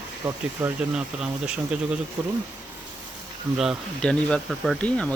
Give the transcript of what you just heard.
প্লটটি ক্রয়ের জন্য আপনারা আমাদের সঙ্গে যোগাযোগ করুন। আমরা ড্যানিভার প্রপার্টি। আমাদের।